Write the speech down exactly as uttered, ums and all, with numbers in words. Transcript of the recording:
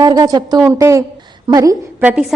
గా చెప్తూ ఉంటే, మరి ప్రతి.